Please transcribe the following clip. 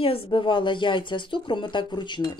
Я збивала яйця з цукром отак вручну.